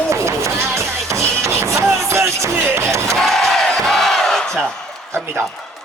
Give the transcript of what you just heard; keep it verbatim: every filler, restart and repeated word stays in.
다 같이. 자, 갑니다.